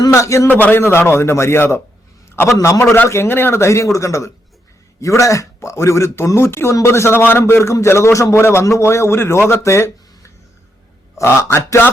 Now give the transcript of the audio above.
എന്ന് പറയുന്നതാണോ അതിന്റെ മര്യാദ? അപ്പം നമ്മൾ ഒരാൾക്ക് എങ്ങനെയാണ് ധൈര്യം കൊടുക്കേണ്ടത്? ഇവിടെ ഒരു 99% പേർക്കും ജലദോഷം പോലെ വന്നുപോയ ഒരു രോഗത്തെ അറ്റാക്ക്.